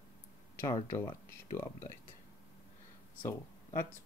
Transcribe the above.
Charge a watch to update. So let's